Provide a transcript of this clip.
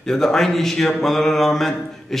Ya da aynı işi yapmalarına rağmen.